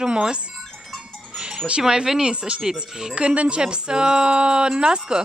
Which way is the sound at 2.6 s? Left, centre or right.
Right.